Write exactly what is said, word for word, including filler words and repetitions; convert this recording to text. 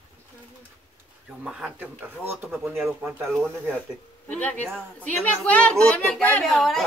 Yo más antes roto me ponía los pantalones, fíjate. ¿Verdad que sí, yo me acuerdo, yo me acuerdo. Ahora.